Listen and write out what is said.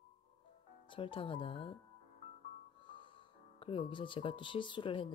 설탕 하나. 그리고 여기서 제가 또 실수를 했는데.